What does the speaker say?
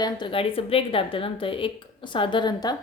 त्यानंतर गाडीचं ब्रेक दाबल्यानंतर एक साधारणतः.